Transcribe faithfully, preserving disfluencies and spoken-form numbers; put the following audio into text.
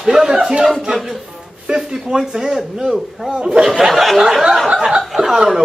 The other team could fifty points ahead, no problem. I don't know.